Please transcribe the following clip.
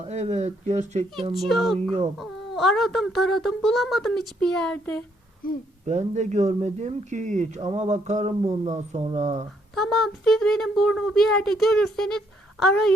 Evet, gerçekten Hiç yok. burnun yok. Oo, aradım taradım bulamadım hiçbir yerde. Ben de görmedim ki hiç ama bakarım bundan sonra. Tamam, siz benim burnumu bir yerde görürseniz arayın.